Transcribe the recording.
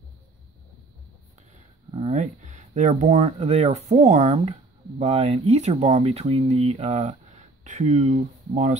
All right, they are formed by an ether bond between the two